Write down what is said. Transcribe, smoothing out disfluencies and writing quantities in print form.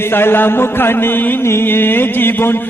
সালাম খানি নিয়ে জীবন।